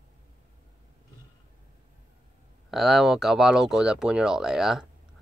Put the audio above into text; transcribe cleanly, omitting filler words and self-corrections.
係啦，個九巴 logo 就搬咗落嚟啦。